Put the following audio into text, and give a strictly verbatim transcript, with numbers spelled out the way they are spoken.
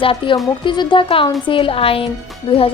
জাতীয় মুক্তিযোদ্ধা কাউন্সিল আইন দুই।